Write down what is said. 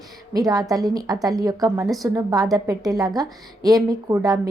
మీరు ఆ తల్లిని, ఆ తల్లి యొక్క మనసును బాధ పెట్టేలాగా ఏమి కూడా.